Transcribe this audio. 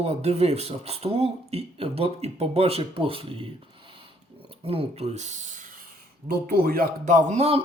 Дивився в ствол і побачив після її. Ну, то есть, до того, як дав нам.